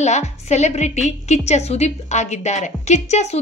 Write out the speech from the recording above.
Celebrity Kichcha Sudeep ಆಗಿದ್ದಾರೆ. ಕಿಚ್ಚ.